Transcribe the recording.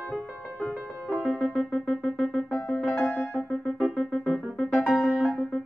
(no speech)